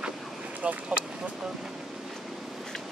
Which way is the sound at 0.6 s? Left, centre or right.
Right.